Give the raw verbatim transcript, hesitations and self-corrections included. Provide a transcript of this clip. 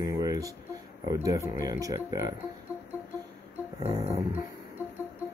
Anyways, I would definitely uncheck that. Um,